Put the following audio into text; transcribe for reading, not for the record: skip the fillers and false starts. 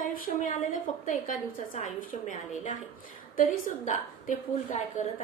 आयुष्य मिळालेलं आहे? फक्त एका दिवसाचं आयुष्य मिळालेलं आहे. तरी सुद्धा ते फूल काय करत